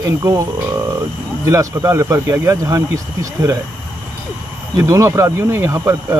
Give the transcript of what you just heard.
इनको जिला अस्पताल रेफर किया गया, जहां इनकी स्थिति स्थिर है। ये दोनों अपराधियों ने यहाँ पर